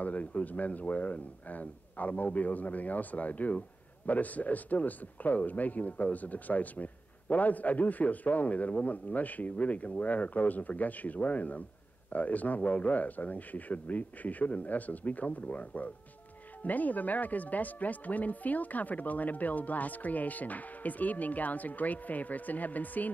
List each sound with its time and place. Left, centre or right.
0.0 s speech: left